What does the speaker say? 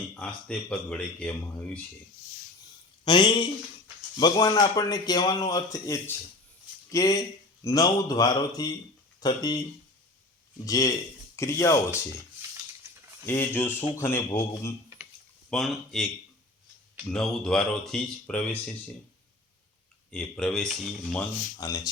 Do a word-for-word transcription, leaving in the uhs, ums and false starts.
આસ્તે પદ વડે કહેવામાં આવ્યું છે. અહીં ભગવાન આપણને કહેવાનો અર્થ એ જ છે કે નવ દ્વારોથી થતી જે ક્રિયાઓ છે એ જો સુખ અને ભોગ પણ એક નવ દ્વારોથી જ પ્રવેશે છે. એ પ્રવેશી મન અને.